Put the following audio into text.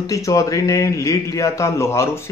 चौधरी ने लीड लिया था लोहारू से।